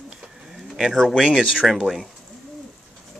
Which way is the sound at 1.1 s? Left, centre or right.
Centre.